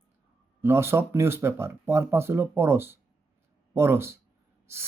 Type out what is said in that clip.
Nos of news paper. Purpose হলো পরশ, পরশ।